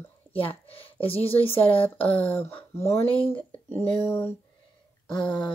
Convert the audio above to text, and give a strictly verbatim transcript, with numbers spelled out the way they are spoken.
Yeah, it's usually set up um, morning, noon, um,